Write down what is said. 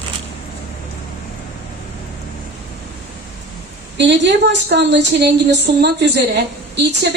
Belediye Başkanlığı çelengini sunmak üzere ilçe